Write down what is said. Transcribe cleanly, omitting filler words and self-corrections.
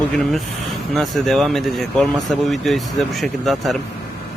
Bugünümüz nasıl devam edecek? Olmazsa bu videoyu size bu şekilde atarım.